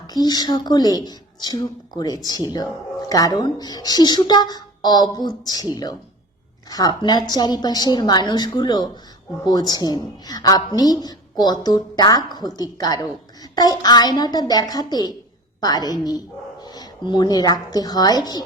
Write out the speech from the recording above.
বাকি সকলে চুপ করেছিল, কারণ শিশুটা অবুঝ ছিল। আপনার চারিপাশের মানুষগুলো বোঝেন আপনি কতটা ক্ষতিকারক, তাই আয়নাটা দেখাতে পারেনি। মনে রাখতে হয়।